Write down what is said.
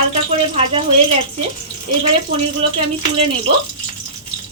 হালকা করে ভাজা হয়ে গেছে। এবারে পনিরগুলোকে আমি তুলে নেব।